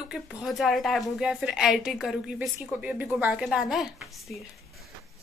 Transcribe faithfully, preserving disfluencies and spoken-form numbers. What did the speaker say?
क्योंकि बहुत ज़्यादा टाइम हो गया है, फिर एडिटिंग करूँगी। विस्की को भी अभी घुमा के लाना है, इसलिए।